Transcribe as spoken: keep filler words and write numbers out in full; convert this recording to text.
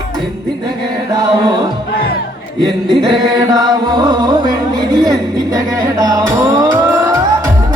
എന്തിന്റെ കേടാവോ, എന്തിന്റെ കേടാവോ, പെണ്ണിനി എന്തിന്റെ കേടാവോ?